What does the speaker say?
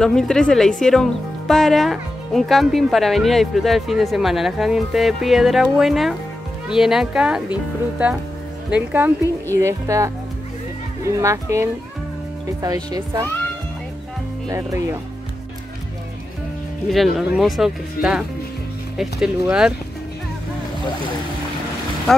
2013 la hicieron para un camping para venir a disfrutar el fin de semana. La gente de Piedrabuena viene acá, disfruta del camping y de esta imagen, de esta belleza del río. Miren lo hermoso que está este lugar.